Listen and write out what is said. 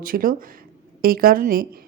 ছিল। এই কারণে।